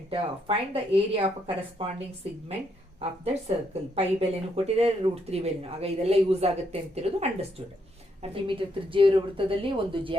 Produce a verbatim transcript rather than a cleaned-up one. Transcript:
Find the area of a corresponding segment of the circle. Pi ಬೆಲೆನೂ ಕೊಟ್ಟಿದ್ದಾರೆ, root three ಬೆಲೆನೂ. ಆಗ ಇದೆಲ್ಲ use ಆಗುತ್ತೆ ಅಂತಿರೋದು ಅಂಡರ್ಸ್ಟುಡ್. ಮೀಟರ್ ತ್ರಿಜ್ಯ ವೃತ್ತದಲ್ಲಿ ಒಂದು.